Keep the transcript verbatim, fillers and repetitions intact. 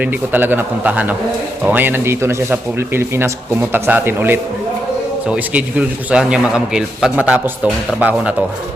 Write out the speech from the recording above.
Hindi ko talaga napuntahan, no. O ngayon nandito na siya sa Pilipinas, kumontak sa atin ulit. So schedule ko sa kanya, mga kamukil, pag matapos tong trabaho na to.